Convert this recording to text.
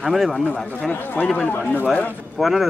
हामीले भन्नुभएको छैन, पहिले पहिले भन्नुभयो। पढ्न।